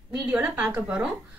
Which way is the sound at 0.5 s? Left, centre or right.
Right.